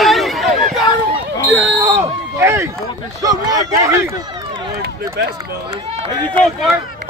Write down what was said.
Yeah! Hey! Good run, boy! Play basketball. There you go, boy.